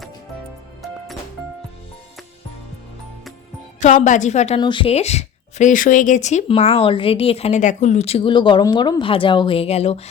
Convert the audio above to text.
সব বাজি ফাটানো শেষ, ফ্রেশ হয়ে গেছি। মা অলরেডি এখানে দেখো লুচিগুলো গরম গরম ভাজাও হয়ে গেল।